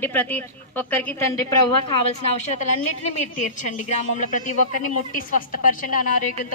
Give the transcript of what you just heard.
ప్రతి ఒక్కరికి తండ్రి ప్రభువా కావాల్సిన అవసరతలన్నింటినీ మీరు తీర్చండి. గ్రామంలో ప్రతి ఒక్కరిని ముట్టి స్వస్థపరచండి. అనారోగ్యంతో.